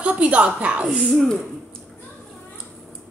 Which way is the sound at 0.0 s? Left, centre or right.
Right.